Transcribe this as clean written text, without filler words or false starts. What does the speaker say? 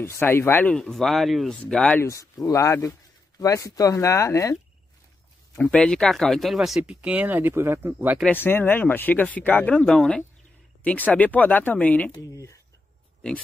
Sair vários, vários galhos pro lado, vai se tornar, né, um pé de cacau. Então ele vai ser pequeno, aí depois vai crescendo, né, Gilmar? Chega a ficar grandão, né? Tem que saber podar também, né? Isso. Tem que